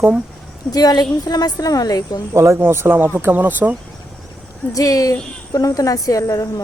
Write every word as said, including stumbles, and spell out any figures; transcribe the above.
জি, ওয়ালাইকুম সালাম, আসসালামু আলাইকুম। ওয়ালাইকুম আসসালাম। আপু, কেমন আছো? জি, কোনো মতন আছি, আল্লাহ রহমত।